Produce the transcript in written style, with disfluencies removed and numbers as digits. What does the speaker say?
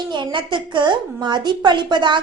எண்ணத்துக்கு மதிப்பளிப்பதாக.